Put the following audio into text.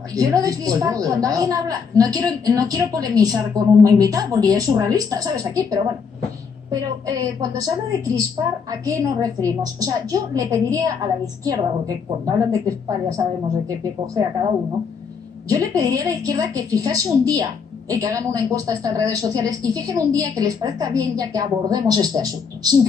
Yo lo de CRISPR, cuando alguien habla, no quiero polemizar con un invitado, porque ya es surrealista, ¿sabes? Aquí, pero bueno. Pero cuando se habla de CRISPR, ¿a qué nos referimos? O sea, yo le pediría a la izquierda, porque cuando hablan de CRISPR ya sabemos de qué pie cojea cada uno, yo le pediría a la izquierda que fijase un día, que hagan una encuesta en estas redes sociales y fijen un día que les parezca bien ya que abordemos este asunto, sin